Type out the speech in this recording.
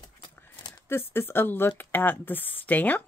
This is a look at the stamp.